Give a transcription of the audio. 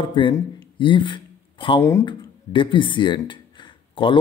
Pen if found deficient.